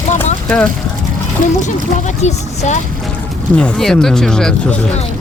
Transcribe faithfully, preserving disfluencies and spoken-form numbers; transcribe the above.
Мама, Так. ми можемо плавати із це. Ні, то Ні, цим не чуже. Надо, чуже.